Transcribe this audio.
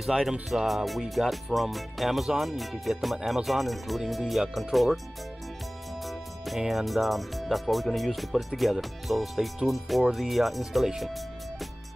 These items we got from Amazon. You could get them at Amazon, including the controller. And that's what we're going to use to put it together. So stay tuned for the installation.